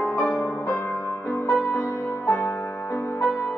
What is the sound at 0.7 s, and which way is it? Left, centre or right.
Music, centre.